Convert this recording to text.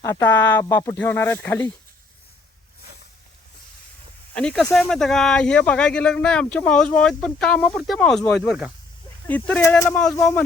आता बापू ठेवणार आहेत खाली. आणि कसं आहे माहिती का, हे बघायला गेलं नाही आमचे मावस भाऊ आहेत, पण कामापुरते मावस भाऊ आहेत बरं का. इतर वेळेला मावस भाऊ.